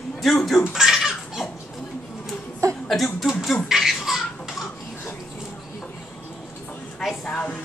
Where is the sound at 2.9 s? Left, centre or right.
Centre.